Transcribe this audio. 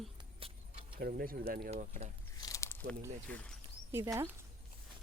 ఇక్కడ ఉన్నాయి చూడు, దానికి అక్కడ కొన్ని ఉన్నాయి చూడు. ఇవా?